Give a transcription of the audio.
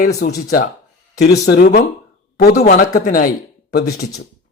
സൂക്ഷിച്ച തിരുസ്വരൂപം പൊതുവണക്കത്തിനായി പ്രതിഷ്ഠിച്ചു.